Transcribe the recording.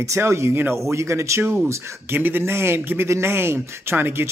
Tell you, you know, who you're going to choose. Give me the name, give me the name, trying to get